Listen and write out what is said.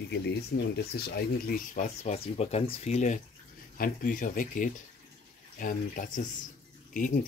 Gelesen und das ist eigentlich was, was über ganz viele Handbücher weggeht, dass es gegen